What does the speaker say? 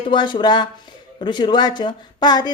वा शूरा. ऋषिर्वाच. पाहते.